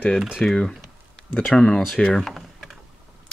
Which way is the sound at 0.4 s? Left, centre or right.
Left.